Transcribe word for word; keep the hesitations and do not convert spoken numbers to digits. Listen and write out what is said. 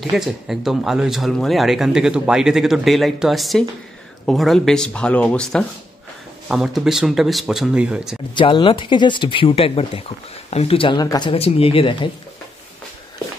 ঠিক আছে, একদম আলোয় ঝলমলে। আর এখান থেকে তো বাইরে থেকে তো ডে লাইট তো আসছেই। ওভারঅল বেশ ভালো অবস্থা। আমার তো বেশ রুমটা বেশ পছন্দই হয়েছে। জানলা থেকে জাস্ট ভিউটা একবার দেখো, আমি একটু জানলার কাছাকাছি নিয়ে গিয়ে দেখাই।